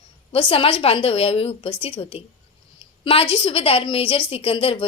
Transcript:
व समाज बांधव यावेळी उपस्थित होते. माजी सुभेदार मेजर सिकंदर.